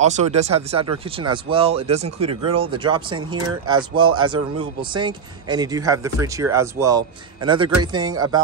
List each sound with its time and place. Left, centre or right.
0.0 s speech: centre